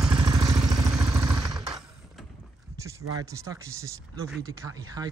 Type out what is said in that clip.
Just arrived in stock is this lovely Ducati.